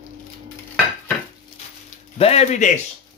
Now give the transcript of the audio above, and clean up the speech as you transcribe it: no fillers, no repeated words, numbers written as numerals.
There it is.